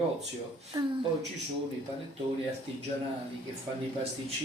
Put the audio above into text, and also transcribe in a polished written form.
Negozio. Poi ci sono i panettoni artigianali che fanno i pasticcini.